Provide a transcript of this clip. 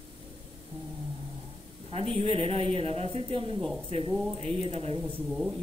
Body UL LI에다가 쓸데없는 거 없애고 A에다가 이런 거 주고.